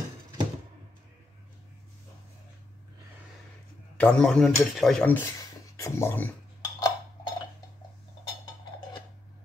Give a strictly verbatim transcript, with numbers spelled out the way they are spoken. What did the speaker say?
Dann machen wir uns jetzt gleich ans Zumachen.